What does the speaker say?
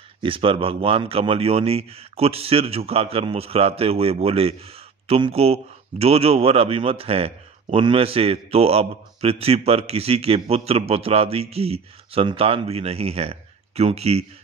इस पर भगवान कमलयोनि कुछ सिर झुकाकर मुस्कुराते हुए बोले, तुमको जो जो वर अभिमत हैं उनमें से तो अब पृथ्वी पर किसी के पुत्र पुत्रादि की संतान भी नहीं है, क्योंकि